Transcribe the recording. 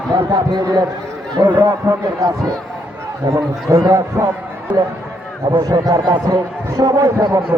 বল পাঠিয়ে দিলেন গোলরক্ষকের কাছে এবং গোলরক্ষক অবশ্য তার কাছে সময় ক্ষেপণ।